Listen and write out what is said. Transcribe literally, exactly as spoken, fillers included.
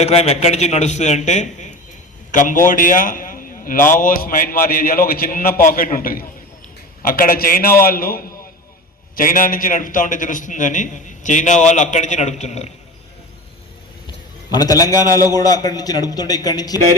Crime ఎక్కడి నుంచి నడుస్తుంది అంటే కంబోడియా, లావోస్, మయన్మార్ ఏరియాలో ఒక చిన్న పాకెట్ ఉంటుంది. అక్కడ చైనా వాళ్ళు చైనా నుంచి నడుపుతా ఉంటే తెలుస్తుందని చైనా వాళ్ళు అక్కడి నుంచి నడుపుతున్నారు. మన తెలంగాణలో కూడా అక్కడి నుంచి నడుపుతుంటే ఇక్కడి నుంచి.